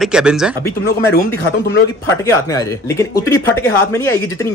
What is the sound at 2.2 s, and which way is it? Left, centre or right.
Speech, centre.